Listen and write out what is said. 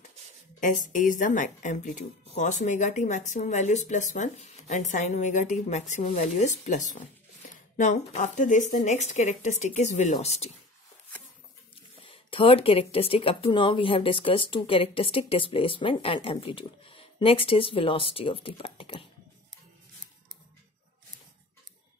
S A is the amplitude. Cos omega t maximum value is plus 1 and sin omega t maximum value is plus 1. Now after this, the next characteristic is velocity. Third characteristic, up to now we have discussed two characteristic, displacement and amplitude. Next is velocity of the particle.